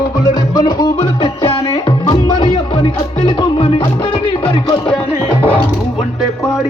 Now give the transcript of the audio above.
పువ్వులు రిబ్బను పువ్వులు తెచ్చానే, అమ్మని అబ్బని అత్తలి బొమ్మని అందరినీ పరికొచ్చానే, నువ్వంటే పాడి.